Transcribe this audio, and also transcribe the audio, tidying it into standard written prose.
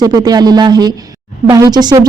Shape येथे आलेला आहे. बाहीचे शेप.